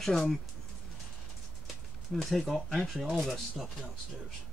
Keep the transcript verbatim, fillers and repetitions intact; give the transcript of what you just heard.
Actually, I'm gonna take all, actually all that stuff downstairs.